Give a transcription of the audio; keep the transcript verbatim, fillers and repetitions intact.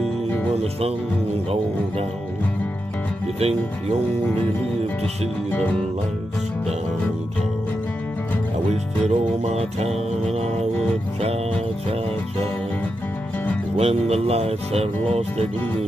When the sun goes down, you think you only live to see the lights downtown. I wasted all my time and I would try, try, try. 'Cause when the lights have lost their gleam.